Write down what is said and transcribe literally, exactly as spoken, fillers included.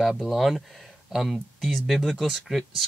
Babylon. Um, these biblical scripts.